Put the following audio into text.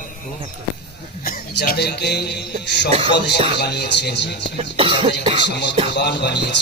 যাদেরকে সম্পদশালী বানিয়েছেন, যাদেরকে সামর্থ্যবান বানিয়েছেন।